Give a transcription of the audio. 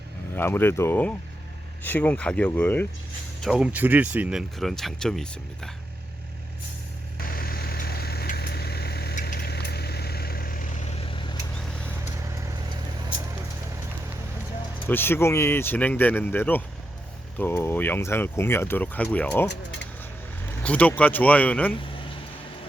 아무래도 시공 가격을 조금 줄일 수 있는 그런 장점이 있습니다. 또 시공이 진행되는 대로 또 영상을 공유하도록 하고요. 구독과 좋아요는